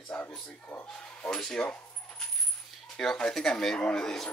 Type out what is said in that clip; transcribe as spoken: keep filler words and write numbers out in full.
It's obviously close. Otis heel. Heel. I think I made one of these.